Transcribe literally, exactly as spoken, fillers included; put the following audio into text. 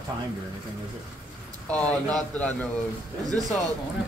Timed or anything, is it? Uh, not that I know of. Is this uh?